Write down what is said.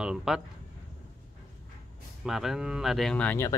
04. Kemarin ada yang nanya.